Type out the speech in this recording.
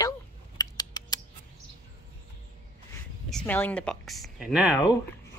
He's smelling the box. And now,